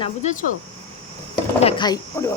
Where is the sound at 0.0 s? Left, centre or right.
Left.